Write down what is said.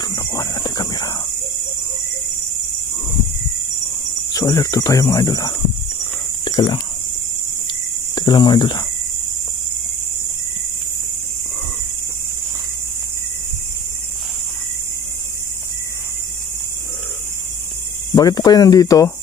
Nakuha na natin kamera. So alerto tayo mga idol ha. Teka lang. Teka lang mga idol ha. Bakit po kayo nandito?